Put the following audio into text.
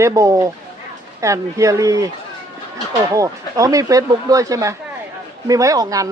โบ แอนเฮียรี โอ้โหอ๋อมี Facebook ด้วยใช่ไหม ใช่ มีไว้ออกงาน